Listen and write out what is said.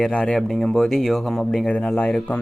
அப்படிங்கும்போது யோகம் அப்படிங்கிறது நல்லா இருக்கும்.